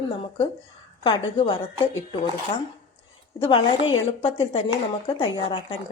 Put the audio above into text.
നമുക്ക് കടുക് വറുത്ത് ഇട്ട് കൊടുക്കാം. ഇത് വളരെ എളുപ്പത്തിൽ തന്നെ നമുക്ക് തയ്യാറാക്കാൻ.